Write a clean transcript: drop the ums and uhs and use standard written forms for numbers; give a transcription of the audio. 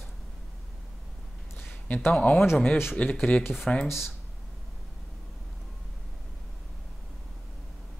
Então, aonde eu mexo, ele cria keyframes.